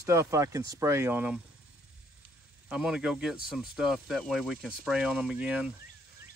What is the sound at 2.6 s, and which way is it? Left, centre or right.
Speech, centre.